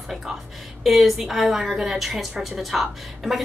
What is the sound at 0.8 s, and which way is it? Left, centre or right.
A woman's voice, centre.